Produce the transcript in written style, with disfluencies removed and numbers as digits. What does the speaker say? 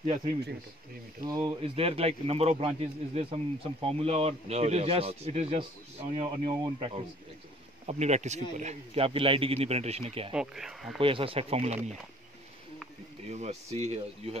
Yeah, 3 meters. 3 meters. So is there like number of branches? Is there some formula or it is No, there's not. just It is just on your own practice? अपनी practice के ऊपर है कि आपकी light की कितनी penetration है, क्या है। Okay. हाँ, कोई ऐसा सेट फार्मूला नहीं है। You must see here. You have.